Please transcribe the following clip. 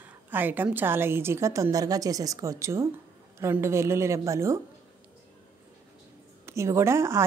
Item చాలా ఈజీగా తొందరగా చేసేసుకోవచ్చు. 2 వెల్లుల్లి రెబ్బలు, ఇవి కూడా.